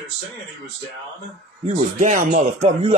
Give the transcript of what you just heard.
They're saying he was down. You was down, motherfucker. You